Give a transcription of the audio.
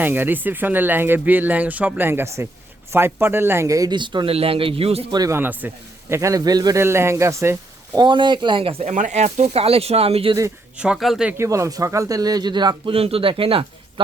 লেহেঙ্গা, রিসেপশনের লেহেঙ্গা, বিয়ের লেহেঙ্গা, সব লেহেঙ্গা আছে। 5 পার্টের লেহেঙ্গা, এডি স্টোনের লেহেঙ্গা হিউজ পরিমাণ আছে। এখানে ভেলভেটের লেহেঙ্গা আছে, অনেক লেহেঙ্গা আছে। মানে এত কালেকশন আমি যদি সকাল থেকে কি বললাম, সকাল থেকে যদি রাত পর্যন্ত দেখাই না।